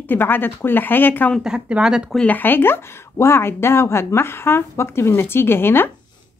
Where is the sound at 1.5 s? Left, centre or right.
Centre.